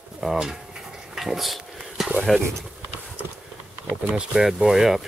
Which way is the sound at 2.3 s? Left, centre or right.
Centre.